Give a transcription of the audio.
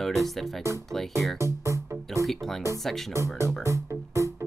Notice that if I click play here, it'll keep playing that section over and over.